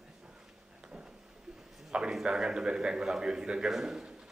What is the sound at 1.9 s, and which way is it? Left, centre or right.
A man's voice, centre.